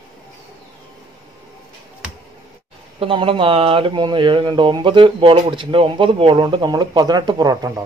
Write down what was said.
ഇപ്പം നമ്മൾ 4 3 7 2 9 ബോൾ പിടിച്ചിട്ടുണ്ട്. 9 ബോൾ കൊണ്ട് നമ്മൾ 18 പൊറോട്ട ഉണ്ടാക്കും.